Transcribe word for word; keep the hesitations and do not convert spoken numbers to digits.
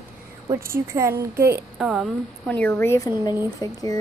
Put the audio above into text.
which you can get um, on your Raven minifigure.